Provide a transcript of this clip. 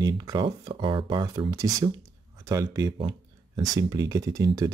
Cloth or bathroom tissue or toilet paper and simply get it into